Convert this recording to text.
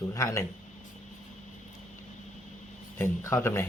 051 1 เข้าตำแหน่ง